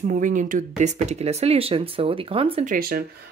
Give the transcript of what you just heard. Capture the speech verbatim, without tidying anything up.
Moving into this particular solution. So the concentration